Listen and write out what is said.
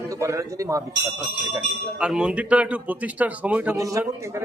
কিন্তু কলেরার জন্য মা বিখ্যাত এখানে। আর মন্দিরটার একটু প্রতিষ্ঠার সময়টা বলবেন?